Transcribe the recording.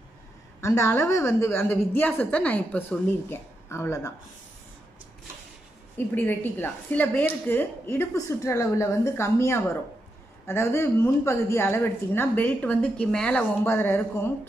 அந்த அளவு வந்து அந்த வித்தியாசத்தை நான் இப்போ சொல்லியிருக்கேன், அவ்வளோதான். இப்படி வெட்டிக்கலாம். சில பேருக்கு இடுப்பு சுற்றளவில் வந்து கம்மியாக வரும். அதாவது முன்பகுதி அளவு எடுத்திங்கன்னா பெல்ட் வந்து மேலே 9.5 இருக்கும்.